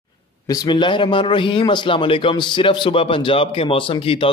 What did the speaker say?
बिस्मिल्लाहिर्रहमानिर्रहीम, अस्सलाम वालेकुम। सिर्फ सुबह पंजाब के मौसम की।